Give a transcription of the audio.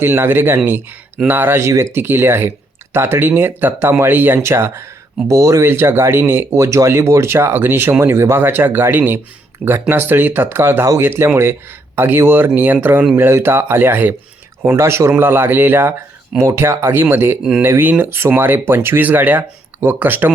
नागरिकांनी नाराजी व्यक्त केली आहे. तातडीने दत्ता माळी यांच्या बोरवेलच्या गाडीने व जॉली बोर्डच्या अग्निशमन विभागाच्या गाडीने घटनास्थळी तत्काळ धाव घेतल्यामुळे आगीवर नियंत्रण मिळविता आले आहे. होंडा शोरूमला लागलेल्या मोठ्या आगीमध्ये नवीन सुमारे 25 गाड्या व कस्टमर.